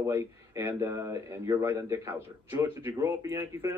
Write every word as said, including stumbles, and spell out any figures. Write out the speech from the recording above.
And, uh, and you're right on Dick Howser. George, did you grow up a Yankee fan?